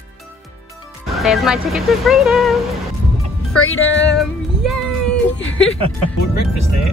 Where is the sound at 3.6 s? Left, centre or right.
Left.